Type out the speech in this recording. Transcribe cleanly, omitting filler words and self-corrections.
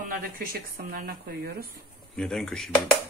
Onları da köşe kısımlarına koyuyoruz. Neden köşe bir?